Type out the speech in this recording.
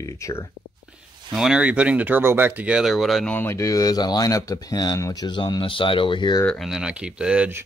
Future. Now, whenever you're putting the turbo back together, what I normally do is I line up the pin, which is on this side over here, and then I keep the edge.